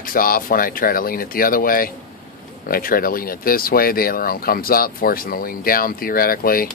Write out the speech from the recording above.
Off when I try to lean it the other way. When I try to lean it this way, the aileron comes up, forcing the wing down theoretically.